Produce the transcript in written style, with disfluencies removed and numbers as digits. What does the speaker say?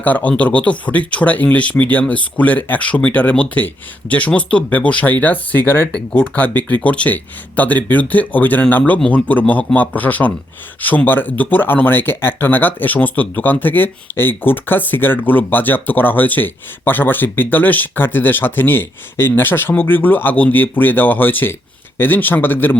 এলাকার অন্তর্গত Fatikchhara English medium স্কুলের 100 মিটারের মধ্যে যে সমস্ত ব্যবসায়ীরা সিগারেট, গুটখা বিক্রি করছে, তাদের বিরুদ্ধে অভিযানে নামল মোহনপুর মহকুমা প্রশাসন। সোমবার দুপুর আনুমানিক 1টা নাগাদ এ সমস্ত দোকান থেকে এই গুটখা সিগারেটগুলো বাজেয়াপ্ত করা হয়েছে। পাশাপাশি বিদ্যালয়ের শিক্ষার্থীদের সাথে নিয়ে এই নেশা সামগ্রীগুলো আগুন দিয়ে পুড়িয়ে দেওয়া হয়েছে। এদিন সাংবাদিকদের